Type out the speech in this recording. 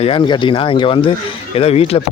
ஏன்னு கேட்டிங்கன்னா, இங்கே வந்து ஏதோ வீட்டில்.